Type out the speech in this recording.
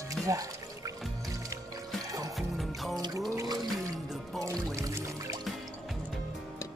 一下，仿佛能逃过厄运的包围。